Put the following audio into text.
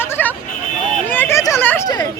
সব নিয়ে চলে আসছে।